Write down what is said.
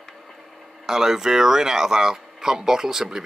aloe vera in out of our pump bottle, simply